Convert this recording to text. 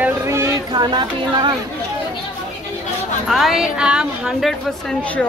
Jewellery, खाना पीना। I am 100% sure.